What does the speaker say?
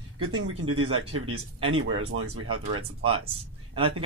Good thing we can do these activities anywhere as long as we have the right supplies. And I think